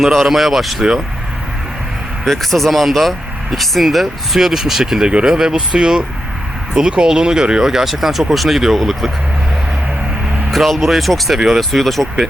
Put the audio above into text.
Onları aramaya başlıyor. Ve kısa zamanda ikisini de suya düşmüş şekilde görüyor ve bu suyu ılık olduğunu görüyor. Gerçekten çok hoşuna gidiyor o ılıklık. Kral burayı çok seviyor ve suyu da çok.